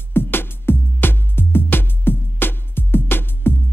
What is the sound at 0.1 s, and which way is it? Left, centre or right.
Music, left.